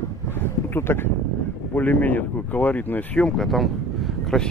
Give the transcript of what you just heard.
Ну, тут так более-менее такая колоритная съемка, а там красиво.